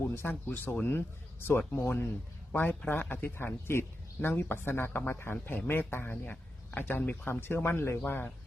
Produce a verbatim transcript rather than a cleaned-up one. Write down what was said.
บุญสร้างกุศล สวดมนต์ไหว้พระอธิษฐานจิต นั่งวิปัสสนากรรมฐานแผ่เมตตาเนี่ย อาจารย์มีความเชื่อมั่นเลยว่า